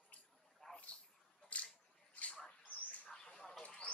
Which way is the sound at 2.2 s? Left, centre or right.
Left.